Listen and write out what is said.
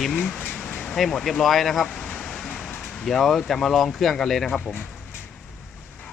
นิม ให้หมดเรียบร้อยนะครับ เดี๋ยวจะมาลองเครื่องกันเลยนะครับผม